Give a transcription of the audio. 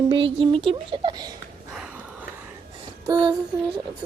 Gimme, gimme.